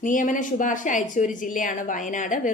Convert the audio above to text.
നിയമന ശുപാർശ അയച്ച ഒരു ജില്ലയാണ് വയനാട്.